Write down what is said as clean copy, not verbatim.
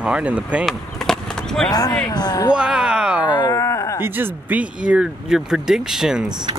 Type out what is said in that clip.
Hard in the paint. 26. Wow! He just beat your predictions.